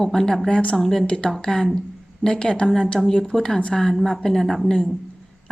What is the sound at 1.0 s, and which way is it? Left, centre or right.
A woman's voice, centre.